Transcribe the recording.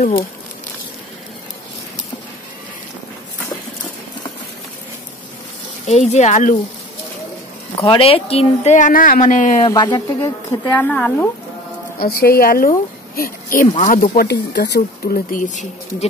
এই যে আলু ঘরে কিনতে আনা, মানে বাজার থেকে খেতে আনা আলু, সেই আলু এ মা দোপাটি গাছে তুলে দিয়েছি। যে।